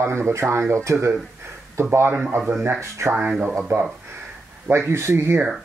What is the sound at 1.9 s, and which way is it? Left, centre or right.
Speech, right.